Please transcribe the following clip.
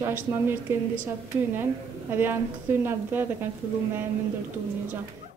Është ma mirë të kenë diçka të tynen, edhe janë kthy në atdhe dhe kanë fillu me ndërtu një gja.